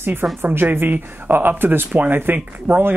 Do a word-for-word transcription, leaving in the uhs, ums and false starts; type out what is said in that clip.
See from, from J V uh, up to this point. I think we're only